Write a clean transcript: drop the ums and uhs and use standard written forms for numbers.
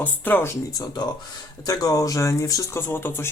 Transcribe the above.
Ostrożni co do tego, że nie wszystko złoto, co się